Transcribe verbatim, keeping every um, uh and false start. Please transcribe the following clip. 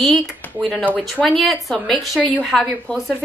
We don't know which one yet, so make sure you have your post notifications.